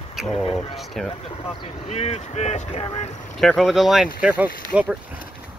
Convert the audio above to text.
Oh, just came up. That's a fucking huge fish, Cameron. Careful with the line. Careful, Loper.